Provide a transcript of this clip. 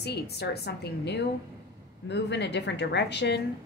Start something new, move in a different direction.